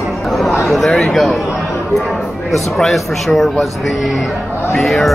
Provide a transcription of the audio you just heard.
Well, there you go. The surprise for sure was the beer.